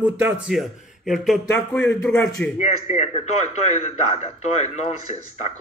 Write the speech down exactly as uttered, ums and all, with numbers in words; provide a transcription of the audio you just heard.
Mutacija. Je li to tako ili drugačije? Jeste, jeste, to je, to je, da, da, to je nonsens, tako.